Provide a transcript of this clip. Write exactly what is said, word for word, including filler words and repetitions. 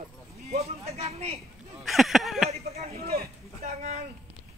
Gua belum tegang nih. Yo, dipegang dulu tangan.